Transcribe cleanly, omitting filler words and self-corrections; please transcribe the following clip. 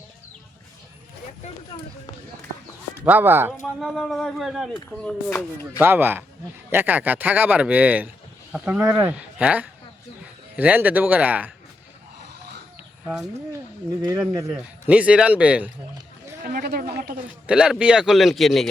বাবা, বাবা, একা একা থাকা পারবেন? হ্যাঁ, রেন্দে দেবো কারা? নিজে রানবেন? তাহলে আর বিয়া করলেন কে নিয়ে?